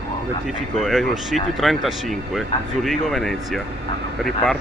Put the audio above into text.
Rettifico, Eurocity 35, Zurigo-Venezia, riparte.